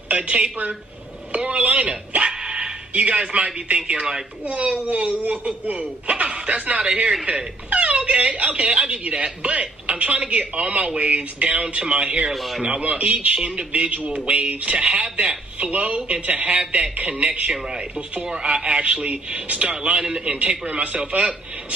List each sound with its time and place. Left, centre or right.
0.1 s a woman's voice: right
1.3 s telephone: right
1.6 s speech: right
2.4 s dog: right
2.9 s speech: right
7.7 s wail: right
8.1 s speech: right
12.4 s speech: centre
12.8 s speech: right
18.2 s a man's voice: right
20.0 s a man's voice: right
20.3 s speech: right
21.1 s a man's voice: right